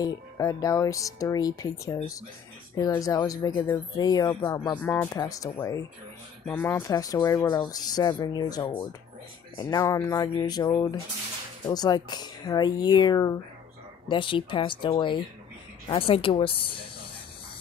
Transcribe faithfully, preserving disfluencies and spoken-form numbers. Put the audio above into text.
Uh, now it's three because because I was making the video about my mom passed away. My mom passed away when I was seven years old, and now I'm nine years old. It was like a year that she passed away. I think it was.